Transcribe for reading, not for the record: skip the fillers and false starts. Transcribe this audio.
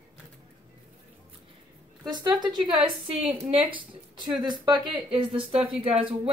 The stuff that you guys see next to this bucket is the stuff you guys will